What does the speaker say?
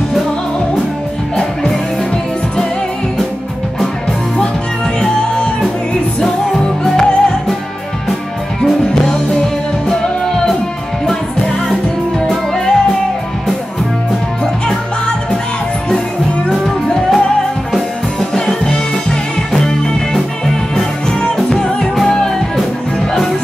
Go and make me stay. What do you hurt me so bad? Would help me to love? Do I stand in your way? Or am I the best thing you've had? Believe me, believe me, I can't tell you why, but I'm